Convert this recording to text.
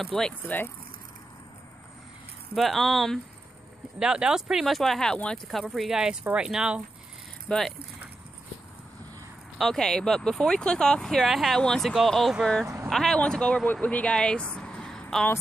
Blank today. But that was pretty much what I had wanted to cover for you guys for right now. But okay, but before we click off here, I had wanted to go over with you guys.